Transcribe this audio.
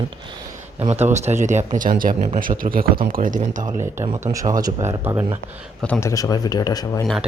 এমত অবস্থায় যদি আপনি চান যে আপনি আপনার শত্রুকে খতম করে দিবেন, তাহলে এটার মতন সহজ উপায় আর পাবেন না। প্রথম থেকে সবাই ভিডিওটা সবাই না।